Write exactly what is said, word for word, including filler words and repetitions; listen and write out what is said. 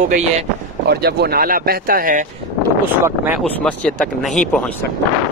हो गई है और जब वो नाला बहता है तो उस वक्त मैं उस मस्जिद तक नहीं पहुंच सकता।